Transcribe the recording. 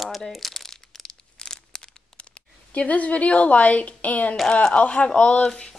Give this video a like, and I'll have all of